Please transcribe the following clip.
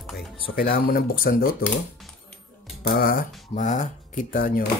Okay, so kailangan mo nang buksan daw to para makita nyo.